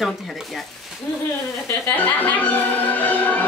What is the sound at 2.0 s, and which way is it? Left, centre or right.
Speech, left.